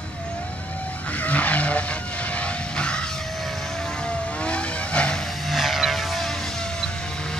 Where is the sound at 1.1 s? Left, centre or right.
Left.